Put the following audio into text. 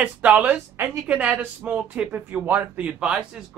US dollars, and you can add a small tip if you want, if the advice is